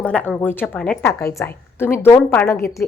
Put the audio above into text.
तुम्हाला आंघोळीच्या पाण्यात टाकायचं आहे. तुम्ही 2 पानं घेतली.